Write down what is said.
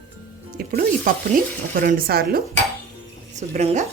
ఇప్పుడు ఈ పప్పుని ఒక 2 సార్లు శుభ్రంగా.